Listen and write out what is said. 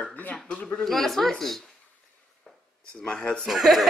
Those are bigger than You want to switch? This is my head so big.